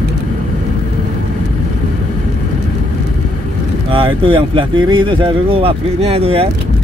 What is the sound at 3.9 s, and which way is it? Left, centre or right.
Speech, centre.